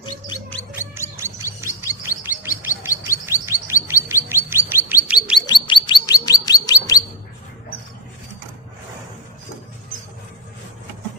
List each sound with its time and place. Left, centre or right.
1.1 s gargling: centre
1.9 s chirp: centre
5.5 s bird: centre
6.2 s chirp: centre